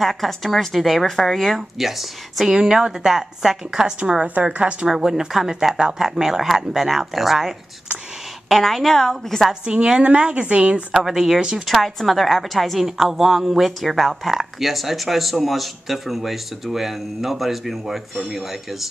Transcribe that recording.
Valpak customers, do they refer you? Yes. So you know that that second customer or third customer wouldn't have come if that Valpak mailer hadn't been out there, That's right? Correct. And I know, because I've seen you in the magazines over the years, you've tried some other advertising along with your Valpak. Yes, I try so much different ways to do it, and nobody's been work for me like it's.